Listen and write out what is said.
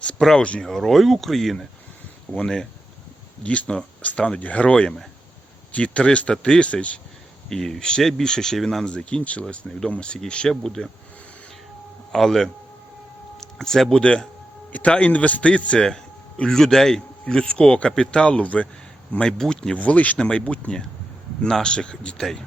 Справжні герої України, вони дійсно стануть героями. Ті 300 тисяч і ще більше, ще війна не закінчилась, невідомо, скільки ще буде. Але це буде і та інвестиція людей, людського капіталу в майбутнє, в величне майбутнє наших дітей.